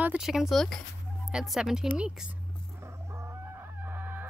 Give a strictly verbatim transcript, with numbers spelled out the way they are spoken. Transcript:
How the chickens look at seventeen weeks.